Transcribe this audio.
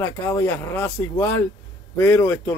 Acaba y arrasa igual, pero esto.